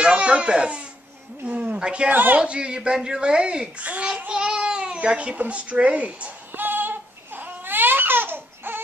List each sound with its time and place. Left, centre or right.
0.0 s baby cry: right
1.4 s a man's voice: right
2.0 s a woman's voice: right
2.4 s a man's voice: right
6.5 s baby cry: right